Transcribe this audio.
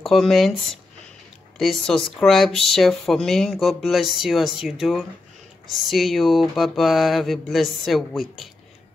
Comment. Please subscribe, share for me. God bless you as you do. See you. Bye bye. Have a blessed week.